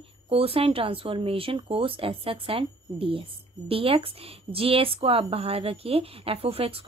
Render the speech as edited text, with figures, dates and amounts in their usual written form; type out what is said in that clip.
Cosine transformation cos s x and d x। G s को आप बाहर रखिए, F of x.